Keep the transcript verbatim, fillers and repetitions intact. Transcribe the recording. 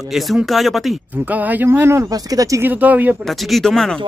Ese es un caballo para ti. Un caballo, mano. Lo que pasa es que está chiquito todavía. Pero está chiquito, mano.